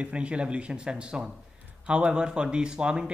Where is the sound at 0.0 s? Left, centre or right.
Right.